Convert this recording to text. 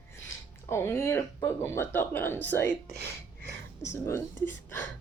Ang hirap pag umatake anxiety. Tapos buntis pa.